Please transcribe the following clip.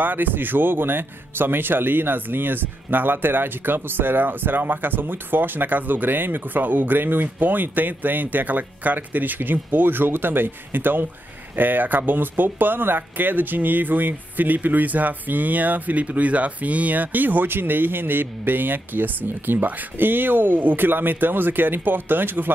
Para esse jogo, né? Somente ali nas linhas, nas laterais de campo, será uma marcação muito forte na casa do Grêmio, que o Grêmio impõe, tem aquela característica de impor o jogo também. Então, acabamos poupando, né, a queda de nível em Felipe Luiz e Rafinha, Felipe Luiz e Rafinha e Rodinei e René bem aqui, assim, aqui embaixo. E o que lamentamos é que era importante que o